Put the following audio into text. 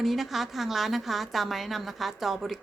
วันนี้นะคะทางร้านนะคะจะมาแนะนำนะคะ จอบริ